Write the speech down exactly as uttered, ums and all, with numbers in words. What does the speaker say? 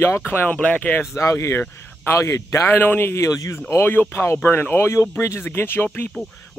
Y'all clown black asses out here, out here dying on your heels, using all your power, burning all your bridges against your people.